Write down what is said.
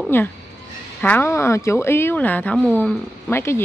Nha. Thảo chủ yếu là Thảo mua mấy cái gì.